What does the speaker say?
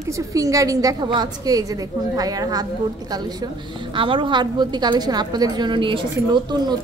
কিছু ফিঙ্গারিং দেখাবো আজকে। এই যে দেখুন ভাইয়ার হাত ভর্তি কালেকশন, আমারও হাত ভর্তি কালেকশন আপনাদের জন্য নিয়ে এসেছি নতুন নতুন।